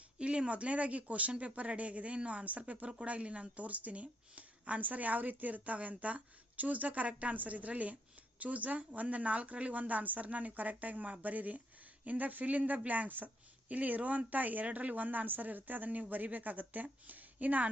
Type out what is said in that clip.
ಇಲ್ಲಿ ಮೊದಲನೇದಾಗಿ question paper ರೆಡಿಯಾಗಿದೆ. ಇನ್ನು ಆನ್ಸರ್ ಪೇಪರ್ ಕೂಡ ಇಲ್ಲಿ ನಾನು ತೋರಿಸ್ತೀನಿ, ಆನ್ಸರ್ ಯಾವ ರೀತಿ ಇರ್ತವೆ ಅಂತ. Choose the correct answer. ಇದರಲ್ಲಿ ಚೂಸ್ the ಒಂದು ನಾಲ್ಕರಲ್ಲಿ ಒಂದು ಆನ್ಸರ್ನ ನೀವು ಕರೆಕ್ಟಾಗಿ ಬರೀರಿ. In the fill in the blanks, ಇಲ್ಲಿ ಇರುವಂಥ ಎರಡರಲ್ಲಿ ಒಂದು ಆನ್ಸರ್ ಇರುತ್ತೆ, ಅದನ್ನು ನೀವು ಬರಿಬೇಕಾಗತ್ತೆ. ಇನ್ನು.